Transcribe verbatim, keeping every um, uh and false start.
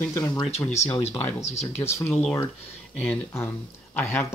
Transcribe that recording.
Think that I'm rich when you see all these Bibles. These are gifts from the Lord, and um, I have